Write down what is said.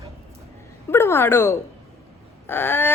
ഇവിടെ വാടോ.